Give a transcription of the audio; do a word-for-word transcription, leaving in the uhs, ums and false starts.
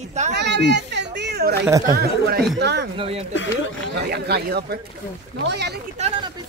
No le había entendido. Por ahí están, por ahí están. No había entendido. No habían caído, pues. No, ya le quitaron la